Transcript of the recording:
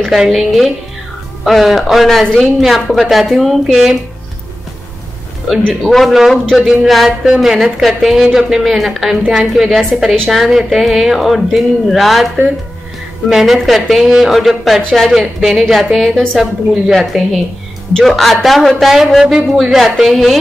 कर लेंगे। और नाज़रीन, मैं आपको बताती हूँ कि वो लोग जो दिन रात मेहनत करते हैं, जो अपने इम्तिहान की वजह से परेशान रहते हैं और दिन रात मेहनत करते हैं और जब पर्चा देने जाते हैं तो सब भूल जाते हैं, जो आता होता है वो भी भूल जाते हैं।